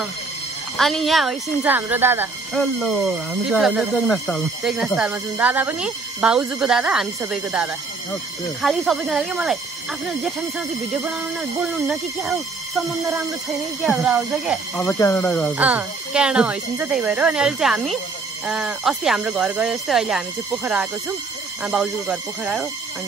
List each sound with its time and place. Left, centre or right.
0.7 s speech: centre
13.8 s speech: centre